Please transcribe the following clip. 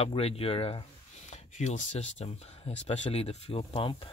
Upgrade your fuel system, especially the fuel pump.